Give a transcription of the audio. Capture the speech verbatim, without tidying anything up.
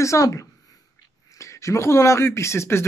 C'est simple. Je me retrouve dans la rue, puis cette espèce de